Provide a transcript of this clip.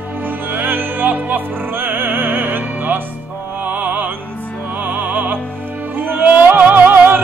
Nella tua fredda stanza.